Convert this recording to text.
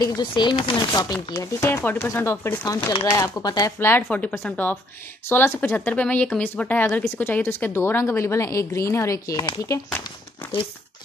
जो सेल में से मैंने शॉपिंग की है, ठीक है। 40% ऑफ का डिस्काउंट चल रहा है, आपको पता है, फ्लैट 40% ऑफ। 1675 रुपये में ये कमीज़ दुपट्टा है। अगर किसी को चाहिए तो इसके दो रंग अवेलेबल हैं, एक ग्रीन है और एक ये है, ठीक है। तो इस